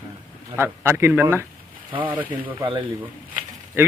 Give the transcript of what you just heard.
আর কিনবেন না? হ্যাঁ, আরো কিনবো, পালে নিবো।